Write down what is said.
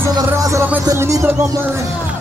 Se lo rebasa, lo mete el ministro, compadre.